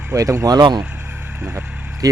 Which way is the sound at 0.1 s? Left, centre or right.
Right.